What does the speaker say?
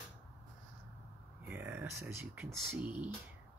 Yes, as you can see.